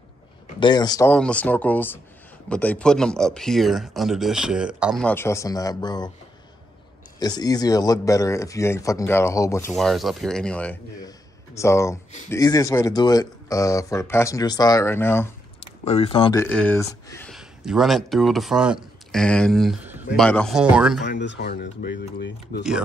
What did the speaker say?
They installing the snorkels, but they putting them up here under this shit. I'm not trusting that, bro. It's easier to look better if you ain't fucking got a whole bunch of wires up here anyway. Yeah. So the easiest way to do it for the passenger side right now, where we found it is you run it through the front and by the horn. Find this harness, basically. This